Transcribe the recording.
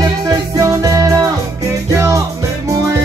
Traicionera, aunque yo me muera.